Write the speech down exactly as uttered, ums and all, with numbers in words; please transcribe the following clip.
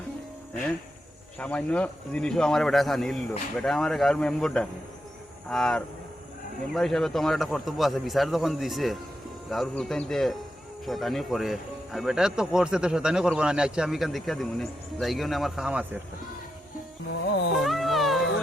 হ্যাঁ, সামান্য জিনিসও আমার বেটা ছানিল, বেটা আমার গাঁর মেম্বার ডাকে। আর মেম্বার হিসাবে তো আমার একটা কর্তব্য আছে, বিচার যখন দিছে গাঁর হুরুতাইনতে শয়তানি করে, আর বেটা তো করছে তো শয়তানি করবো না। আচ্ছা, আমি কেন দেখিয়া দিব নি, যাই গিয়ে আমার কাম আছে একটা।